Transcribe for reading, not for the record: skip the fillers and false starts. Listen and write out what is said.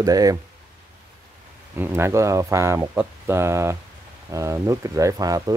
Để em nãy có pha một ít nước kích rễ pha tưới.